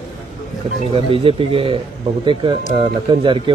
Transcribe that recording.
ಈಗ ಬಿಜೆಪಿಗೆ ಬಹುತೇಕ ಲಖನ್ ಜಾರಕಿಹೊಳಿ.